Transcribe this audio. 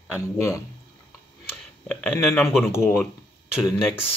And 1. And then I'm going to go to the next.